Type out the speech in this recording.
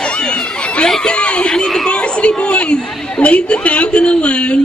Okay, I need the varsity boys. Leave the Falcon alone.